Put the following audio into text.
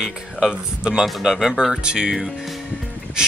Of the month of November to